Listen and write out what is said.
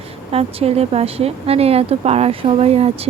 তার ছেলে পাশে, আর এরা তো পাড়ার সবাই আছে।